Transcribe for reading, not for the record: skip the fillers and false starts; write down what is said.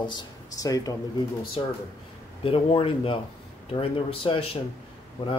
Saved on the Google server. Bit of warning though, during the recession, when I